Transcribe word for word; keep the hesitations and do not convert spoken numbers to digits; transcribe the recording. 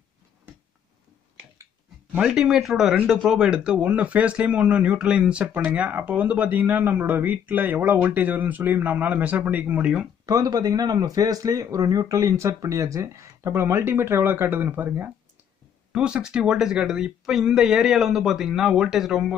மல்டிமீட்டரோட ரெண்டு ப்ரோப் எடுத்து ஒன்று ஃபேஸ்லேயும் ஒன்று நியூட்ரலையும் இன்சர்ட் பண்ணுங்கள். அப்போ வந்து பார்த்தீங்கன்னா நம்மளோட வீட்டில் எவ்வளோ வோல்டேஜ் வருதுன்னு சொல்லி நம்மளால் மெஷர் பண்ணிக்க முடியும். இப்போ வந்து பார்த்தீங்கன்னா நம்ம ஃபேஸ்லேயே ஒரு நியூட்ரல் இன்சர்ட் பண்ணியாச்சு. நம்ம மல்டிமீட்டர் எவ்வளோ காட்டுதுன்னு பாருங்கள், two sixty voltage காட்டுது. இப்போ இந்த ஏரியாவில் வந்து பார்த்தீங்கன்னா வோல்டேஜ் ரொம்ப